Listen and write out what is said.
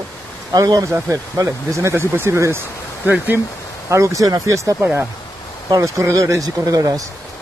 Algo vamos a hacer, ¿vale? Desde Metas Imposibles Trail Team, algo que sea una fiesta para los corredores y corredoras.